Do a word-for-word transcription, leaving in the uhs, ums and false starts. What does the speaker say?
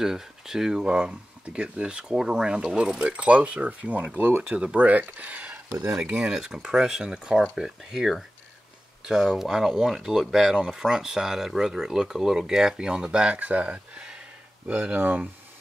To, to, um, to get this quarter round a little bit closer if you want to glue it to the brick, but then again it's compressing the carpet here, so I don't want it to look bad on the front side. I'd rather it look a little gappy on the back side. But um,